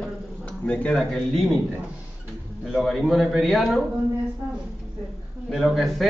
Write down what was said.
Me queda que el límite del logaritmo neperiano de lo que sea.